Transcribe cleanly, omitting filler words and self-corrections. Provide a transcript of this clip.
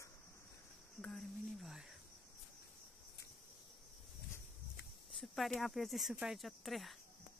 गर्मी नै भयो। सुपारी आफू चाहिँ सुपारी जत्रै।